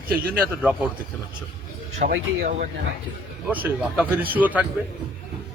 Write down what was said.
সেই জন্য এত ড্রপ আউট দেখতে পাচ্ছ। সবাইকে এই আহ্বান জানাচ্ছে। অবশ্যই ওয়াকাফের ইস্যুও থাকবে।